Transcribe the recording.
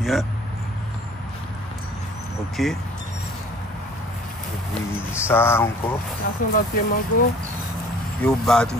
Ok. Epi sa ankò. Sa se yon lòt pye mango. Yo bat.